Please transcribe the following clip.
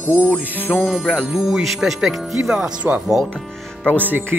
Cores, sombra, luz, perspectiva à sua volta, para você criar.